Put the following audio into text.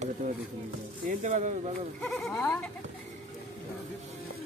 ఏంటి?